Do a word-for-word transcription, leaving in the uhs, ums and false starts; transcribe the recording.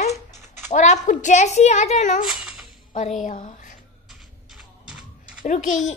और आपको जैसे ही आ जाए ना, अरे यार रुकिए।